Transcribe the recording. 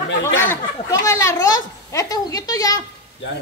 Con el arroz, este juguito ya.